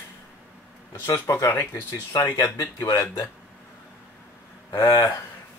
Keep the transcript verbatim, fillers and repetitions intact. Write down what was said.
Ça, c'est pas correct. C'est soixante-quatre bits qui va là-dedans. Euh...